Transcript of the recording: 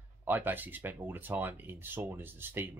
I basically spent all the time in saunas and steam.